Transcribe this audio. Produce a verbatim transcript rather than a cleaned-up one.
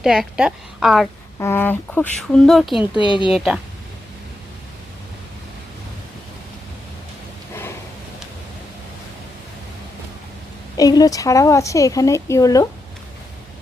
একটা আর খুব সুন্দর কিন্তু এরিয়াটা। এগুলো ছাড়াও আছে এখানে ইয়েলো।